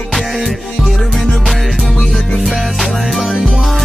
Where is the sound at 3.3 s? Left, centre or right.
Centre.